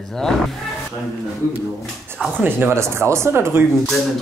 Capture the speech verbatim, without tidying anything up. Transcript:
Ist auch nicht, ne? War das draußen oder drüben?